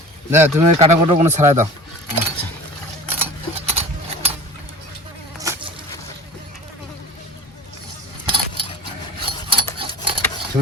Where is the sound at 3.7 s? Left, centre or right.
Centre.